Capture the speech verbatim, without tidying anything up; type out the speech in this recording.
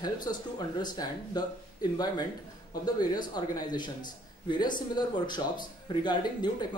Helps us to understand the environment of the various organizations. Various similar workshops regarding new technology.